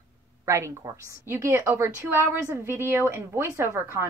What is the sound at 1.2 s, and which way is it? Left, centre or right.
A woman's voice, right.